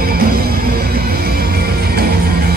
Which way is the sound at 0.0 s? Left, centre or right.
Right.